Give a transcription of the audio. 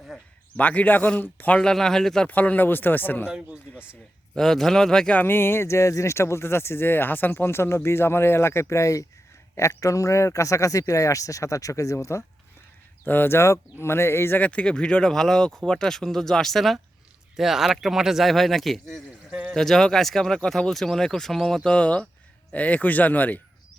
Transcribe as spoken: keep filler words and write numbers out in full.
বাকিটা এখন ফলটা না হলে তার ফলনটা বুঝতে পারছেন না। আমি বুঝতে পারছি না। তো ধন্যবাদ ভাইকে। আমি যে জিনিসটা বলতে চাচ্ছি যে হাসান পঞ্চান্ন বীজ আমার এই এলাকায় প্রায় এক টনের কাছাকাছি প্রায় আসছে, সাত আটশো কেজি মতো। তো যাই হোক, মানে এই জায়গা থেকে ভিডিওটা ভালো খুব একটা সৌন্দর্য আসছে না, তো আর একটা মাঠে যাই ভাই নাকি? তো যাই হোক, আজকে আমরা কথা বলছি মনে হয় খুব সম্ভবত একুশ জানুয়ারি।